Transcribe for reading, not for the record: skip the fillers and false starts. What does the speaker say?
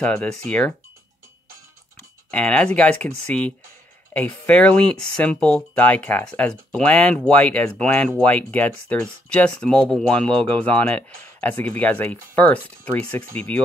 This year. And as you guys can see, a fairly simple diecast. As bland white as bland white gets, there's just the Mobil1 logos on it. As to give you guys a first 360 view.